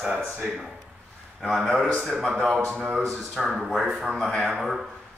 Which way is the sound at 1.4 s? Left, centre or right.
Centre.